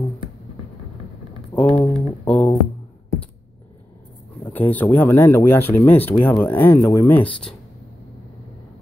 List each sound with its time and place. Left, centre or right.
1.7 s speech: left
2.2 s speech: centre
4.6 s speech: centre